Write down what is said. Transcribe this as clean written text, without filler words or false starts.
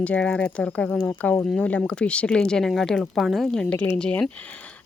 ചെയ്യാൻ അറിയാത്തവർക്കൊക്കെ നോക്കാം. ഒന്നുമില്ല, നമുക്ക് ഫിഷ് ക്ലീൻ ചെയ്യാനെക്കാട്ടി എളുപ്പമാണ് ഞണ്ട് ക്ലീൻ ചെയ്യാൻ.